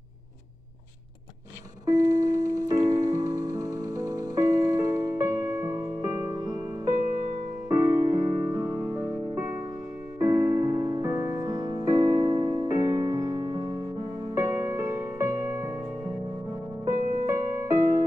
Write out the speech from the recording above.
(no speech)